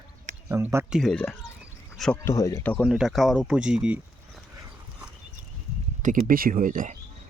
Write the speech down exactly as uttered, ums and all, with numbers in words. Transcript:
এবং বাড়তি হয়ে যায়, শক্ত হয়ে যায়, তখন এটা খাওয়ার উপযোগী থেকে বেশি হয়ে যায়।